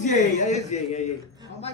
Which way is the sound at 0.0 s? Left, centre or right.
Left.